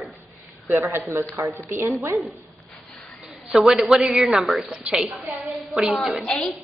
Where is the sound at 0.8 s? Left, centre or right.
Right.